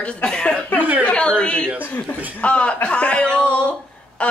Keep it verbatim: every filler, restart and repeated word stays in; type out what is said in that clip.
Doesn't matter. You're there encouraging us. Uh, Kyle.